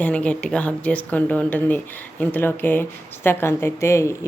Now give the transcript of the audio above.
గట్టిగా హగ్ చేసుకుంటూ ఉంటుంది. ఇంతలోకే సీతాకాంత్ అయితే.